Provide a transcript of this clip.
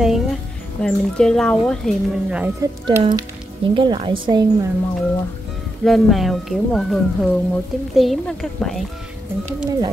Sen á, mà mình chơi lâu á thì mình lại thích những cái loại sen mà màu lên màu kiểu màu hường hường, màu tím tím á các bạn. Mình thích mấy loại.